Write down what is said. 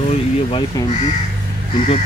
तो ये वाइफ है उनकी, इनको।